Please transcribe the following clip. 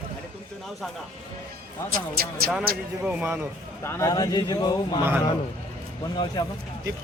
आणि तुमचं नाव सांगा. नाव सांगा भाऊ. तानाजी भाऊ मानव. तानाजी भाऊ महानोर. कोण गावचे आपण?